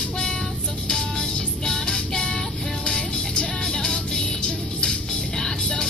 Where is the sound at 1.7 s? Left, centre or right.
Left.